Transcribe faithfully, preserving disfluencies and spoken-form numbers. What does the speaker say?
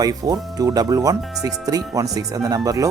Five four two double one six three one six എന്ന നമ്പറിലോ.